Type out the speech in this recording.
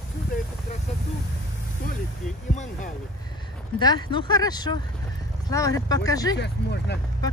Отсюда эту красоту, столики и мангалы. Да, ну хорошо. Слава говорит, покажи. Вот сейчас можно.